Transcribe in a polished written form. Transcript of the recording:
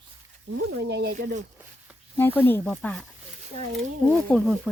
อู้ หน่วยใหญ่ๆ เจ้าดู ใหญ่กว่านี้อีกบ่ป้า ใหญ่ อู้ พู้น พู้น พู้